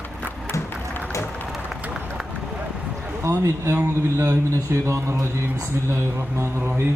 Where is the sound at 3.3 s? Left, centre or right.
Right.